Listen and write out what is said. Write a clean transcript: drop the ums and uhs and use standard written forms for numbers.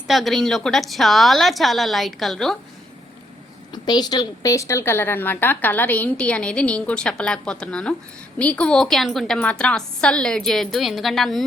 గ్రీన్లో కూడా చాలా చాలా light colour, pastel colour అనమాట. కలర్ ఏంటి అనేది నేను కూడా చెప్పలేకపోతున్నాను. మీకు ఓకే అనుకుంటే మాత్రం అస్సలు లేట్ చేయొద్దు, ఎందుకంటే.